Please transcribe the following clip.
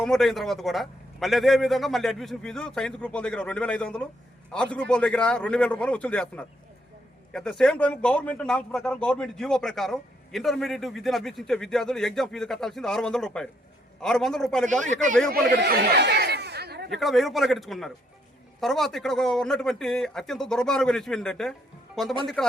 Promote అయిన తర్వాత కూడా మళ్ళీ అదే విధంగా మళ్ళీ admission fee science group వాళ్ళ దగ్గర 2500, ఆర్ట్స్ గ్రూప్ వాళ్ళ దగ్గర 2000 రూపాయలు వసూలు చేస్తున్నారు. At the same time government norms ప్రకారం, గవర్నమెంట్ జీవో ప్రకారం ఇంటర్మీడియట్ విద్యను అభ్యసించే విద్యార్థులు ఎగ్జామ్ ఫీజు కట్టాల్సింది 600 రూపాయలు. 600 రూపాయలు కానీ ఇక్కడ 1000 రూపాయలు కట్టించుకుంటున్నారు. ఇక్కడ 1000 రూపాయలు కట్టించుకుంటున్నారు. తర్వాత ఇక్కడ ఉన్నటువంటి అత్యంత దుర్మార్గమైన విషయం ఏంటంటే కొంతమంది ఇక్కడ.